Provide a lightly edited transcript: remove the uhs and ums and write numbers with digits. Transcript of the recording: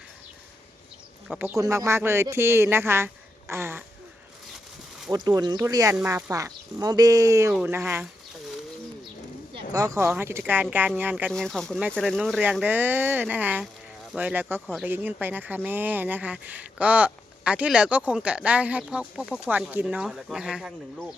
ขอบพระคุณมาก ๆ เลยที่นะคะ อุดหนุนทุเรียนมาฝากโมเบลนะคะ ก็ขอให้กิจการการงานการเงินของคุณแม่เจริญรุ่งเรืองเด้อนะคะ ไว้แล้วก็ขอได้ยินขึ้นไปนะคะแม่นะคะ ก็ที่เหลือก็คงจะได้ให้พ่อควานกินเนาะ แล้วก็ นะคะ ให้ช่างหนึ่งลูก